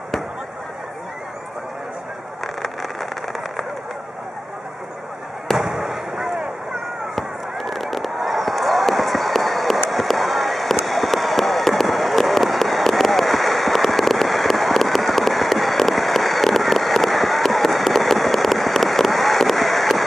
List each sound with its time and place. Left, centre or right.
2.4 s vehicle: centre
5.7 s fireworks: centre
7.2 s fireworks: centre